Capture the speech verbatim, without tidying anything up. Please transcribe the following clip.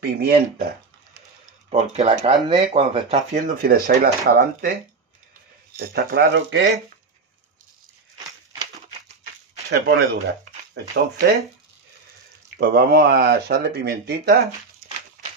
Pimienta, porque la carne cuando se está haciendo, si le echáis la sal antes, está claro que se pone dura. Entonces, pues vamos a echarle pimientita.